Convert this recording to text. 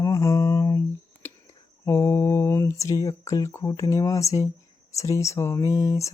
नमः. ओम श्री अक्कलकोट निवासी श्री स्वामी.